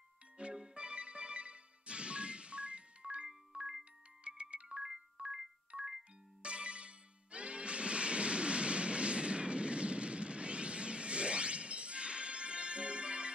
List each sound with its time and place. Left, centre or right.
0.4 s music: right
4.2 s music: right
4.7 s music: centre